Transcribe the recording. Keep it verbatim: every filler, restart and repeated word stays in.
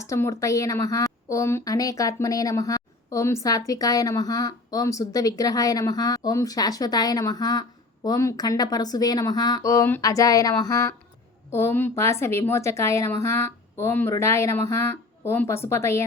అష్టమూర్తయే నమః. ఓం అనేకాత్మనే నమః. ఓం సాత్వికాయ నమః. ఓం శుద్ధ విగ్రహాయ నమః. ఓం శాశ్వతాయ నమః. ఓం ఖండపరశువే నమః. ఓం అజాయ నమః. ఓం పాశ విమోచకాయ నమః. ఓం మృడాయ నమః. ఓం పశుపతయే.